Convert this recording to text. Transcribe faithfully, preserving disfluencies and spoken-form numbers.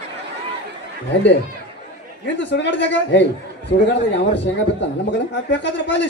ಎಲ್ಲಿ? ನಿಂದು ಸುಡಗಾಡ್ದಾಗ. ಏಯ್, ಸುಡುಗಾಡದಾಗ ಯಾವ ಶೇಂಗಾ ಬಿತ್ತಾನ ನನ್ನ ಮಗನ? ಬೇಕಾದ್ರೆ ಬಾಲಿ.